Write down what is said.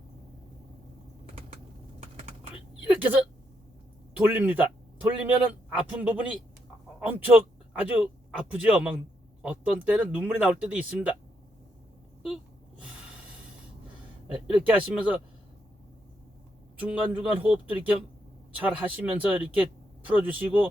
이렇게 해서 돌립니다. 돌리면은 아픈 부분이 엄청 아주 아프죠. 막 어떤 때는 눈물이 나올 때도 있습니다. 이렇게 하시면서 중간중간 호흡도 이렇게 잘 하시면서 이렇게 풀어주시고.